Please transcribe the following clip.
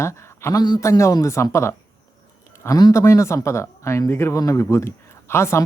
అనంతంగా ఉంది సంపద, అనంతమైన సంపద ఆయన దగ్గర ఉన్న విభూతి. ఆ.